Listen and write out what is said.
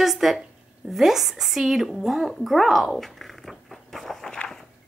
Just that this seed won't grow.